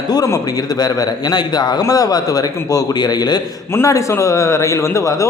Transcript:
தூரம் அப்படிங்கிறது வேறு வேறு. ஏன்னா இது அகமதாபாத் வரைக்கும் போகக்கூடிய ரயில். முன்னாடி சொன்ன ரயில் வந்து.